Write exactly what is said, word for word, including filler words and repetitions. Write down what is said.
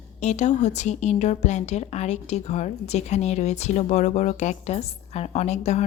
এটাও হচ্ছে ইনডোর প্ল্যান্টের আরেকটি ঘর, যেখানে রয়েছিল বড় বড় ক্যাকটাস আর অনেক ধরনের।